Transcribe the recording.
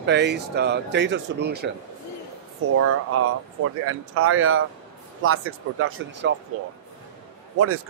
Based data solution for the entire plastics production shop floor. What is